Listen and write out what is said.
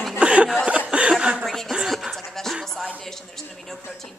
Because I know that whatever I'm bringing is like, it's like a vegetable side dish and there's going to be no protein.